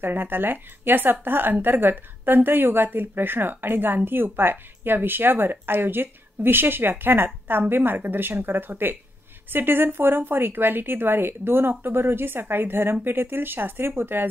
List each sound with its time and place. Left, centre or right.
0.0 s a woman's voice: right